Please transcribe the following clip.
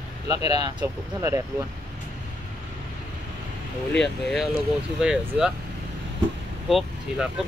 Lux SA trông cũng rất là đẹp luôn. Nối liền với logo chữ V ở giữa. Cốp thì là cốp.